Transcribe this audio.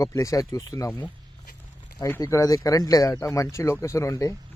ఒక ప్లేస్ అయితే చూస్తున్నాము. అయితే ఇక్కడ అయితే కరెంట్ లేదట, మంచి లొకేషన్ ఉండే.